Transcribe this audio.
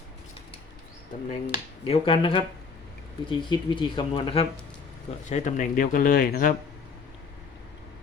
ตำแหน่งเดียวกันนะครับ วิธีคิดวิธีคำนวณนะครับ ก็ใช้ตำแหน่งเดียวกันเลยนะครับ